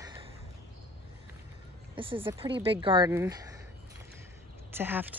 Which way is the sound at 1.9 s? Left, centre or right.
Centre.